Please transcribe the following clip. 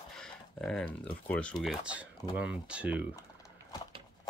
And of course we get 1, 2,